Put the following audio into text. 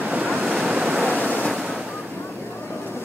(no speech)